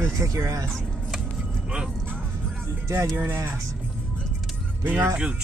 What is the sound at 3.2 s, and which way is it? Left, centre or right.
Speech, right.